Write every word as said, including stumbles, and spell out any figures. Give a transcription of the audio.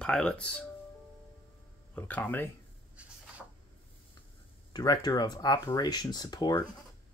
Pilots. A little comedy. Director of Operations Support.